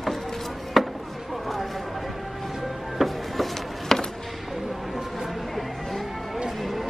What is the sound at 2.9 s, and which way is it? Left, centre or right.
Music, centre.